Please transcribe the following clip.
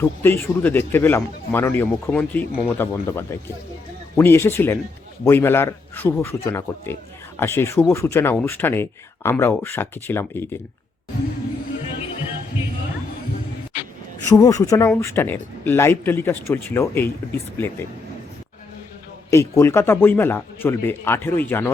ঢুকতেই শুরুতে দেখতে পেলাম মাননীয় মুখ্যমন্ত্রী মমতা বন্দ্যোপাধ্যায়কে। উনি এসেছিলেন বইমেলার শুভ সূচনা করতে, আর সেই শুভ সূচনা অনুষ্ঠানে আমরাও সাক্ষী ছিলাম এই দিন। শুভ সূচনা অনুষ্ঠানের লাইভ টেলিকাস্ট চলছিল এই ডিসপ্লেতে। এই কলকাতা বইমেলা চলবে 18ই জানুয়ারি।